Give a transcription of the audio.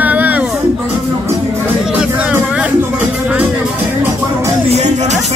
Bebo. Nosotros lo hacemos, ¿eh?